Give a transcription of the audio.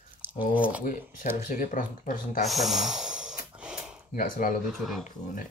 Oh, kuwi servis iki persentase, Mas. Enggak selalu 7.000 nek.